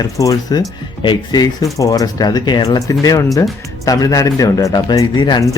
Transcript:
Air force, excise, forest, അത് കേരളത്തിന്റെ ഉണ്ട്, തമിഴ്നാടിന്റെ ഉണ്ട് കേട്ടോ. അപ്പോൾ ഇത് രണ്ട്